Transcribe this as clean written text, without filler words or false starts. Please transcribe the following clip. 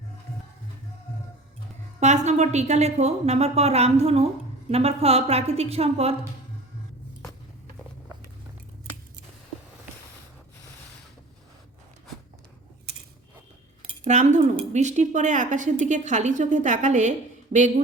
5 নম্বর টিকা লেখো। নাম্বার ক রামধনু, নাম্বার খ প্রাকৃতিক সম্পদ। রামধনু বৃষ্টির পরে আকাশের দিকে খালি চোখে তাকালে বেগুন।